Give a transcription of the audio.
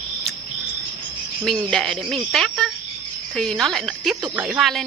Mình để mình test á thì nó lại tiếp tục đẩy hoa lên.